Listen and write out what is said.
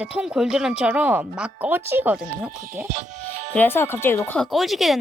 통 골드런처럼 막 꺼지거든요, 그게. 그래서 갑자기 녹화가 꺼지게.